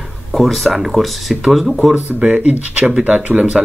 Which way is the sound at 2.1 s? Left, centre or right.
Right.